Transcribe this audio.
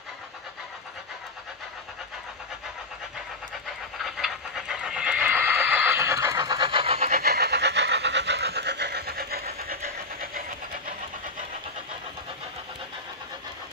(no speech)